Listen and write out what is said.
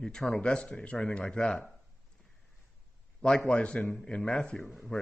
eternal destinies or anything like that. Likewise in Matthew, where